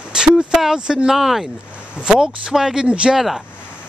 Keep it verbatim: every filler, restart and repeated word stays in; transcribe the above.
two thousand nine Volkswagen Jetta.